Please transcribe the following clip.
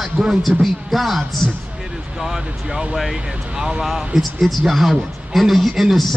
Going to be gods. It is God, it's Yahweh, it's Allah. It's Yahweh. In the